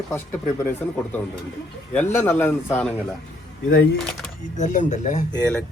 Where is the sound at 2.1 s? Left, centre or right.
Centre.